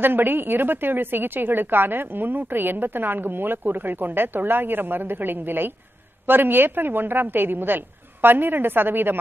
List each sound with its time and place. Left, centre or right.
0.0 s a woman's voice: right